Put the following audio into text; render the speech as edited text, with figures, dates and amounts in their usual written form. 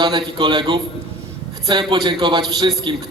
I kolegów chcę podziękować wszystkim,